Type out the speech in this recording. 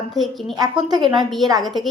থেকে কিনি, এখন থেকে নয়, বিয়ের আগে থেকেই।